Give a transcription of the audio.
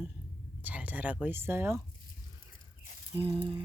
잘 자라고 있어요.